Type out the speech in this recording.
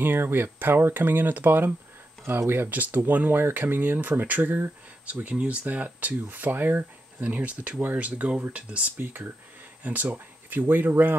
Here we have power coming in at the bottom. We have just the one wire coming in from a trigger, so we can use that to fire. And then here's the two wires that go over to the speaker. And so if you wait around